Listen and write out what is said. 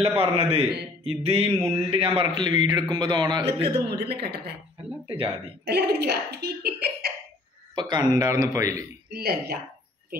അല്ല പറഞ്ഞത്, ഇത് ഈ മുണ്ട് ഞാൻ പറഞ്ഞിട്ടില്ല വീഡിയോ എടുക്കുമ്പോ ഓണ ഇത് മുണ്ടിന്ന് കേട്ടട്ടെ. അല്ലാത്ത ജാതി. അല്ലാത്ത ജാതി. ഇപ്പൊ കണ്ടാർന്നു പോയില്ലേ? ഇല്ല ഇല്ല.